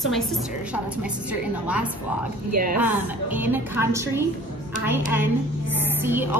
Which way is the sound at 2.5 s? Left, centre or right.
Right.